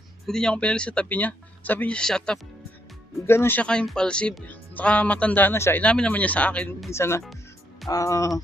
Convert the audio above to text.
Hindi niya ako pinalis sa tabi niya. Sabi niya, "Shut up." Ganon siya ka-impulsive. Saka matanda na siya. Inamin naman niya sa akin minsan na